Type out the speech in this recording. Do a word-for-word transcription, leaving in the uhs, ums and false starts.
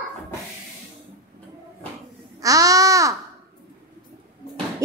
ఆ.